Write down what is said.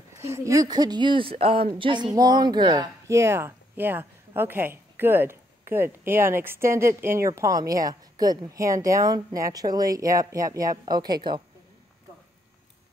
You could use just longer. Yeah. Okay, good, good. Yeah, and extend it in your palm. Yeah, good. Hand down naturally. Yep. Okay, go.